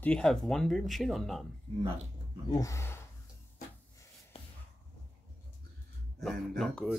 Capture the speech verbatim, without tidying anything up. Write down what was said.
Do you have one boom shit or none? None. None. Oof. Not, And not good.